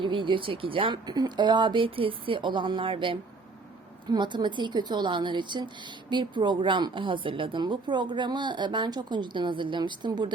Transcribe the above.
Video çekeceğim. ÖABT'si olanlar ve matematiği kötü olanlar için bir program hazırladım. Bu programı ben çok önceden hazırlamıştım. Burada